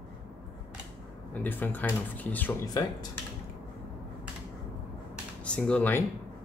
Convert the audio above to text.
A different kind of keystroke effect. Single line.